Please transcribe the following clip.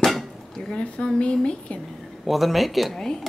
You're going to film me making it. Well, then make it. Right?